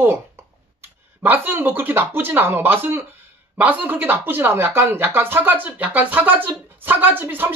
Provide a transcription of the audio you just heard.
맛은 뭐 그렇게 나쁘진 않아. 맛은 그렇게 나쁘진 않아. 약간 사과즙이.